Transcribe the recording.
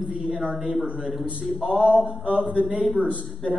In our neighborhood, and we see all of the neighbors that have